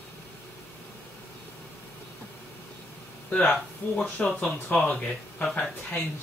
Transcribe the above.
Look at that, 4 shots on target. I've had 10